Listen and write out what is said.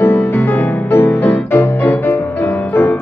(no speech)